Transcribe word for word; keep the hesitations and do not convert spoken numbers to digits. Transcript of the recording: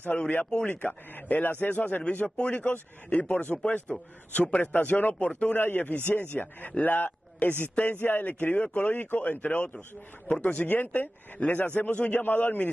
Salubridad pública, el acceso a servicios públicos y, por supuesto, su prestación oportuna y eficiencia, la existencia del equilibrio ecológico, entre otros. Por consiguiente, les hacemos un llamado al ministerio.